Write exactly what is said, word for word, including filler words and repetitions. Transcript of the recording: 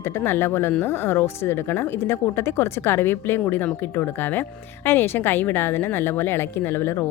എന്നിട്ട് നല്ലപോലെ ഒന്ന് റോസ്റ്റ് ചെയ്തെടുക്കണം. ഇതിന്റെ കൂട്ടത്തിൽ കുറച്ച് കറിവേപ്പിലയും കൂടി നമുക്ക് ഇട്ട് കൊടുക്കാവേ. അതിനുശേഷം കൈ വിടാതെ തന്നെ നല്ലപോലെ ഇളക്കി നല്ലപോലെ റോ.